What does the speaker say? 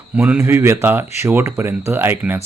म्हणून ही व्यथा शेवटपर्यंत ऐकण्याचा.